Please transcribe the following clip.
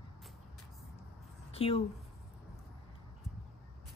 Q.